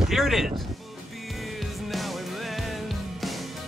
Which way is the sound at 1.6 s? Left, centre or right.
Centre.